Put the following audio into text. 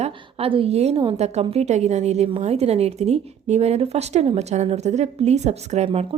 ಅದು ಏನು ಅಂತ ಕಂಪ್ಲೀಟಾಗಿ ನಾನು ಇಲ್ಲಿ ಮಾಹಿತಿನ ನೀಡ್ತೀನಿ. ನೀವೇನಾದರೂ ಫಸ್ಟ್ ನಮ್ಮ ಚಾನಲ್ ನೋಡ್ತಿದ್ರೆ ಪ್ಲೀಸ್ ಸಬ್ಸ್ಕ್ರೈಬ್ ಮಾಡ್ಕೊಂಡು.